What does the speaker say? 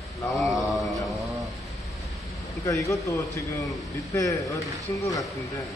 나오는 거거든요. 그러니까 이것도 지금 밑에 어디 친 것 같은데.